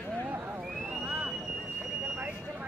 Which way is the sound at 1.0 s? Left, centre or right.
Right.